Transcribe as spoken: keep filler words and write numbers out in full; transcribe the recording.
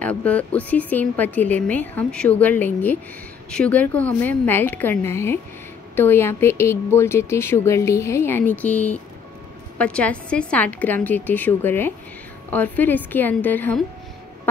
अब उसी सेम पतीले में हम शुगर लेंगे। शुगर को हमें मेल्ट करना है। तो यहाँ पे एक बोल जितनी शुगर ली है, यानी कि पचास से साठ ग्राम जितनी शुगर है। और फिर इसके अंदर हम।